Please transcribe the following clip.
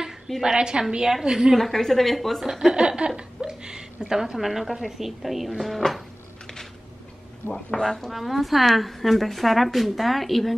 Para chambear. Con las camisas de mi esposo. Estamos tomando un cafecito y unos waffles. Vamos a empezar a pintar y ven.